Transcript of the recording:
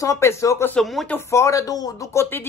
Sou uma pessoa que eu sou muito fora do cotidiano.